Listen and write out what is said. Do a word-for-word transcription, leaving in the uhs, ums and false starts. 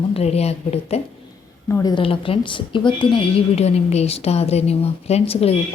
Ready ಆಗಿಬಿಡುತ್ತೆ. ನೋಡಿದ್ರಲ್ಲ friends, ಇವತ್ತಿನ ಈ ವಿಡಿಯೋ ನಿಮಗೆ ಇಷ್ಟ ಆದರೆ ನಿಮ್ಮ ಫ್ರೆಂಡ್ಸ್ಗಳಿಗೂ.